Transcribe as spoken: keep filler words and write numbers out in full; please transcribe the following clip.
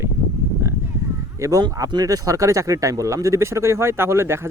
হ্যাঁ, এবং আপনি এটা সরকারি চাকরির টাইম বললাম, যদি বেসরকারি হয় তাহলে দেখা।